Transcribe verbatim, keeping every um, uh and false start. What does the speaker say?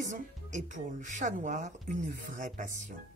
Est pour le chat noir une vraie passion.